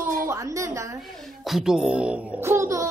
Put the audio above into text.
안 되는데 나는. 구독. 구독.